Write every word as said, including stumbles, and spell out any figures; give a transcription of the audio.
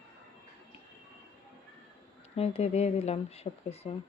এই দিয়ে দিলাম সব কিছু।